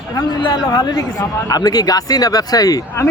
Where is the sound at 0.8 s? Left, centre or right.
Left.